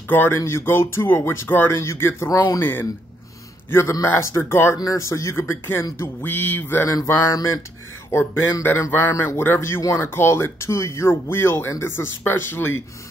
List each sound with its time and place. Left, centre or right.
0.1 s speech: left
4.1 s speech: left
4.7 s speech: left
5.4 s speech: left
7.2 s speech: left
8.1 s speech: left